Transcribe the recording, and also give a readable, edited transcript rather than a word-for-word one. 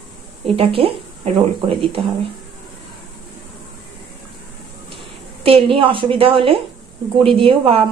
এটাকে রোল করে দিতে হবে। তেল নিয়ে অসুবিধা হলে গুঁড়ি দিয়েও বা